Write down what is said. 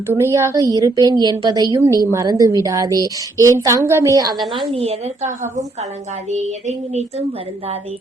துணையாக இருப்பேன் என்பதையும் நீ மறந்து விடாதே. என் தங்கமே, அதனால் நீ எதற்காகவும் கலங்காதே, எதை நினைத்தும் வருந்தாதே.